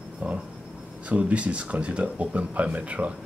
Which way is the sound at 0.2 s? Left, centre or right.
Right.